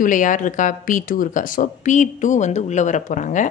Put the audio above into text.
யார் இருக்கா? P2 இருக்கா. ஸோ P2 வந்து உள்ளே வர போகிறாங்க.